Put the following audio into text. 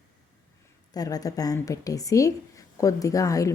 తర్వాత ప్యాన్ పెట్టేసి కొద్దిగా ఆయిల్.